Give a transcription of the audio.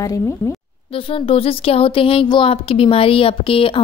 बारे में। दोस्तों डोजेस क्या होते हैं वो आपकी बीमारी, आपके